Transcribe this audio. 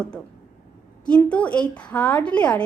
হতো। কিন্তু এই থার্ড লেয়ারে।